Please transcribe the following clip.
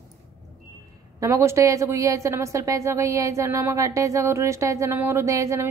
नमः गोष्टयाय च गुह्याय च नमः स्वल्पाय च गह्याय च नमः काट्याय च गौरिष्ठाय च नमो हृदयाय च नमः.